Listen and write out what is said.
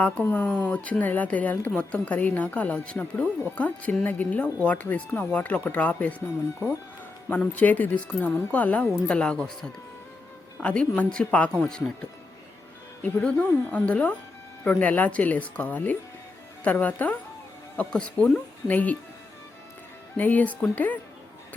పాకం వచ్చిందని ఎలా తెలియాలంటే మొత్తం కరిగినాక అలా వచ్చినప్పుడు ఒక చిన్న గిన్నెలో వాటర్ వేసుకుని ఆ వాటర్లో ఒక డ్రాప్ వేసినామనుకో, మనం చేతికి తీసుకున్నామనుకో అలా ఉండలాగా వస్తుంది. అది మంచి పాకం వచ్చినట్టు. ఇప్పుడు అందులో 2 ఎలాచీలు వేసుకోవాలి. తర్వాత ఒక స్పూను నెయ్యి వేసుకుంటే.